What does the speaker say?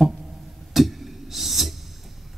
Two, three.